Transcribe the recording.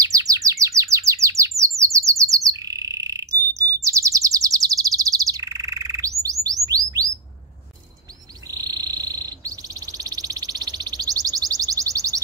(no speech)